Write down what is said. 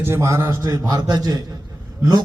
महाराष्ट्र भारताचे लोक.